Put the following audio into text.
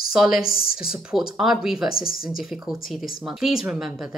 solace, to support our revert sisters in difficulty this month. Please remember